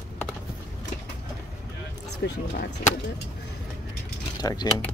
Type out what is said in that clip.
Squishing the box a little bit. Tag team.